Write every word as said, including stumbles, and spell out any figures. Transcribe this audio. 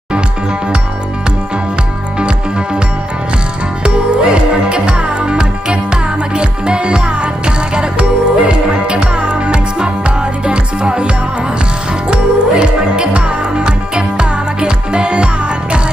Ooh, ma che va, ma che va, ma che bella, can I get a ooh, ma che va, makes my body dance for ya. Ooh, ma che va, ma che va, ma che bella, can I